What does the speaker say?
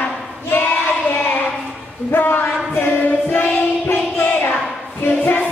Yeah, yeah. 1, 2, 3, pick it up. Future.